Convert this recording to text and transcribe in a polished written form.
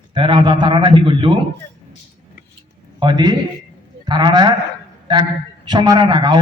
Te raja tarare hi gollo? Hoide tarare ek somare raga.